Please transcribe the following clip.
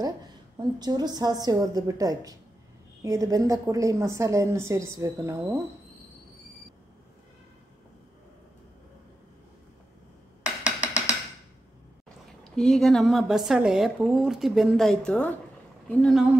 ಒಂಚೂರು ಸಾಸಿವೆ ಹುರಿದು ಬಿಟ್ಟು ಹಾಕಿ. ಇದು ಬೆಂದ ಕೂಡಲೇ ಈ ಮಸಾಲೆಯನ್ನು ಸೇರಿಸಬೇಕು ನಾವು. ಈಗ ನಮ್ಮ ಬಸಳೆ ಪೂರ್ತಿ ಬೆಂದಾಯಿತು. ಇನ್ನು ನಾವು